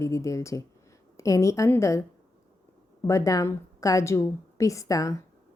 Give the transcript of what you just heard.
દીધેલ છે. એની અંદર બદામ, કાજુ, પિસ્તા.